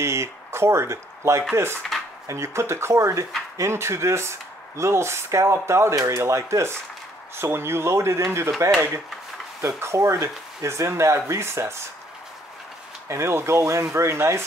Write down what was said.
The cord like this, and you put the cord into this little scalloped out area like this. So when you load it into the bag, the cord is in that recess and it'll go in very nicely.